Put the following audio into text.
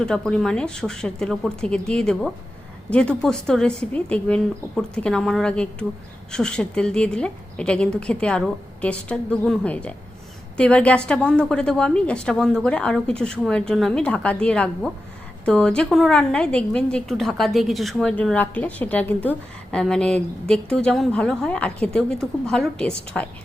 কিছুটা পরিমাণে সর্ষের তেল ওপর থেকে দিয়ে দেবো। যেহেতু পোস্তর রেসিপি, দেখবেন ওপর থেকে নামানোর আগে একটু সর্ষের তেল দিয়ে দিলে এটা কিন্তু খেতে আরও টেস্টটা দুগুণ হয়ে যায়। তো এবার গ্যাসটা বন্ধ করে দেবো আমি। গ্যাসটা বন্ধ করে আরও কিছু সময়ের জন্য আমি ঢাকা দিয়ে রাখবো। তো যে কোনো রান্নায় দেখবেন যে একটু ঢাকা দিয়ে কিছু সময়ের জন্য রাখলে সেটা কিন্তু মানে দেখতেও যেমন ভালো হয় আর খেতেও কিন্তু খুব ভালো টেস্ট হয়।